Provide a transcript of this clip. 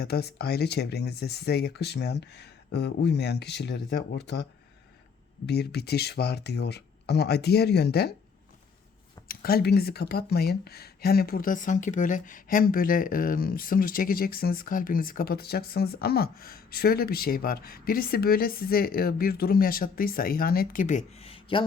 Ya da aile çevrenizde size yakışmayan, uymayan kişileri de orta bir bitiş var diyor. Ama diğer yönden kalbinizi kapatmayın. Yani burada sanki böyle hem böyle sınır çekeceksiniz, kalbinizi kapatacaksınız ama şöyle bir şey var. Birisi böyle size bir durum yaşattıysa, ihanet gibi, yalan.